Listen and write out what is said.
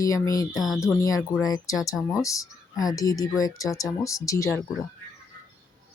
আমি ধনিয়ার গুঁড়া 1 চা চামচ, দিয়ে দিব 1 চা চামচ জিরার গুঁড়া।